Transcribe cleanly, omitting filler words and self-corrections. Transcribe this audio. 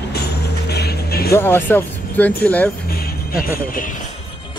We got ourselves 20 left.